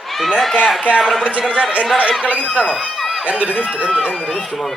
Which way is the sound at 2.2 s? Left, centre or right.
Right.